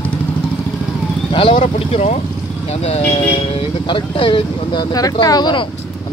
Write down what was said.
மேலே வர பிடிக்கிறோம். அந்த இது கரெக்டாக அந்த கரெக்டாக ஆகுறோம்.